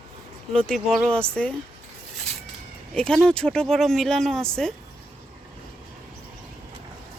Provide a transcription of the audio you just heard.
লতি বড় আছে, এখানেও ছোট বড় মিলানো আছে।